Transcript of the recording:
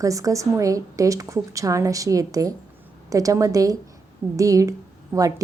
खसखसमुळे taste खूप छान अशी येते. त्याच्यामध्ये 1.5 वाटी.